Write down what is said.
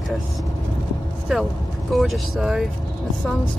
Still gorgeous though. The sun's